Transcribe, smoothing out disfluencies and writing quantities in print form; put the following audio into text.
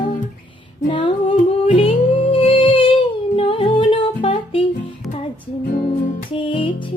নাও বলি নয়ন পাতি, আজ মন চেয়েছে।